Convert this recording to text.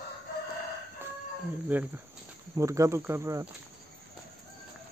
ये देख, मुर्गा तो कर रहा है।